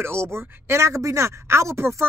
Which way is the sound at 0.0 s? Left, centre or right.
Right.